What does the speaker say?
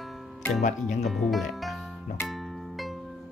ຈັງຫວັດອີ່ຫຍັງກໍບໍ່ຮູ້ແຫຼະເນາະ.